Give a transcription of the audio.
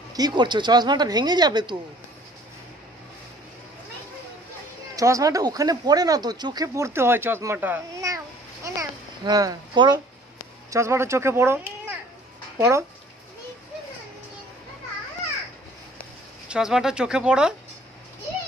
কি করছো? চশমাটা ভেঙে যাবে তো। চশমাটা ওখানে পড়ে না তো, চোখে পড়তে হয় চশমাটা। হ্যাঁ পড়ো, চশমাটা চোখে পড়ো, পড়ো চশমাটা চোখে পড়ো।